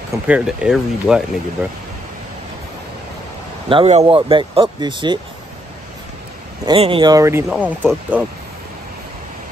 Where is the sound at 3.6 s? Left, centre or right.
Right.